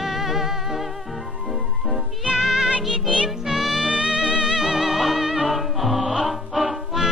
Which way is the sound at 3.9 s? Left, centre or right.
Right.